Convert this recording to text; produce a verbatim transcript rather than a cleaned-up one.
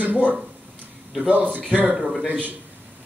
Important. Develops the character of a nation.